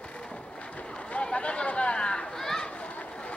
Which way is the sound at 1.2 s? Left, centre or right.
Left.